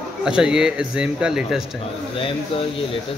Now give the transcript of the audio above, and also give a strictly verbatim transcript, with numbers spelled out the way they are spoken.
अच्छा, ये ज़ेम का लेटेस्ट है। ज़ैम का ये लेटेस्ट।